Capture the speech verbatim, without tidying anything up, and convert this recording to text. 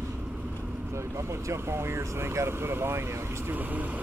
So I'm gonna jump on here so I ain't gotta put a line out. You still recording?